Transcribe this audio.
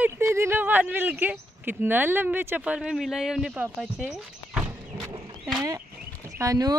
इतने दिनों बाद मिलके कितना लंबे चप्पल में मिला है अपने पापा से। हैं शानू।